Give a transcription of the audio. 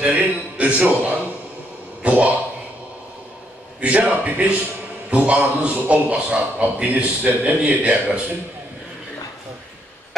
Özü olan dua. Yüce Rabbimiz duanız olmasa Rabbiniz size ne diye değer versin?